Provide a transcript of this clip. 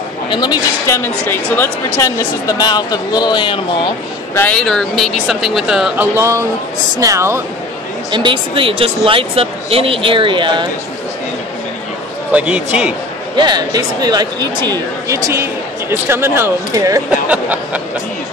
And let me just demonstrate. So let's pretend this is the mouth of a little animal, right? Or maybe something with a long snout. And basically it just lights up any area. Like E.T. Yeah, basically like E.T. E.T. is coming home here.